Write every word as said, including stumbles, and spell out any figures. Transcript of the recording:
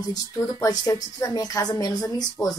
De tudo, pode ter tudo na minha casa, menos a minha esposa.